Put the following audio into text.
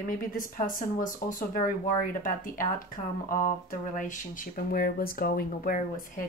Maybe this person was also very worried about the outcome of the relationship and where it was going or where it was heading.